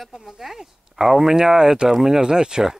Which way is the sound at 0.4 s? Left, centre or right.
Centre.